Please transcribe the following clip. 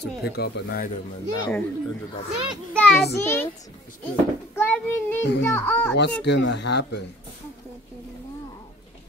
To pick up an item, and now we ended up. Daddy, it's going in the What's gonna happen?